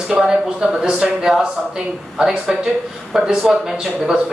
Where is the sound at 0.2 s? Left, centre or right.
Centre.